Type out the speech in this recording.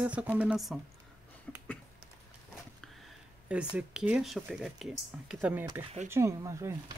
Essa combinação. Esse aqui, deixa eu pegar aqui. Aqui tá meio apertadinho, mas vai.